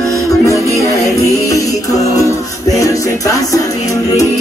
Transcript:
No es vida de rico, pero se pasa bien rico.